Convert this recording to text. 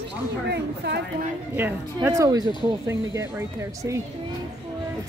Yeah, that's always a cool thing to get right there. See? 3, 4. It's